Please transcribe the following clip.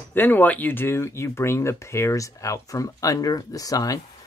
Then what you do, you bring the pears out from under the sign.